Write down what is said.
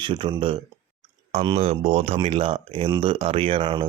ട്ടുണ്ട്. അന്ന് ബോധമില്ല, എന്ത് അറിയാനാണ്.